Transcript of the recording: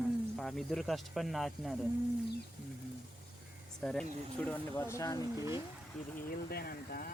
పాపం ఇద్దరు కష్టపడి నాటినారు. సరే, ఇది చూడండి, వర్షానికి ఇది వీళ్ళదేనంట.